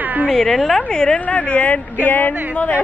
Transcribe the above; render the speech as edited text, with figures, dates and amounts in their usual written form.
Mírenla, mírenla, bien, bien modesta.